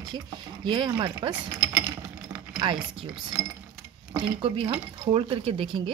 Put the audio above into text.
देखिए ये है हमारे पास आइस क्यूब्स, इनको भी हम होल्ड करके देखेंगे।